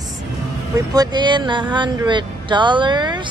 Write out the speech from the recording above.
We put in $100.